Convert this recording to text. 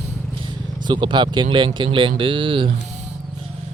สุขภาพแข็งแรงแข็งแรงเด้อ